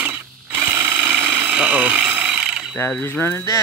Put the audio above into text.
Uh-oh. Battery's running dead.